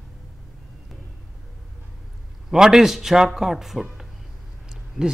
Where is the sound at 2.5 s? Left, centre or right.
Centre.